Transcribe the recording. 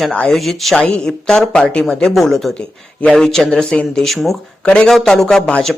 आयोजित शाही इफ्तार पार्टीमध्ये बोलत होते. यावेळी चंद्रसेन देशमुख, कडेगाव तालुका भाजप.